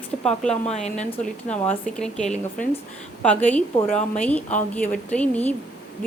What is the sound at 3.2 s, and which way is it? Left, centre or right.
Speech, centre.